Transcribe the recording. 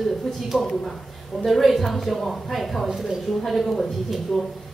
夫妻共读嘛。我们的瑞昌兄哦，他也看完这本书，他就跟我提醒说。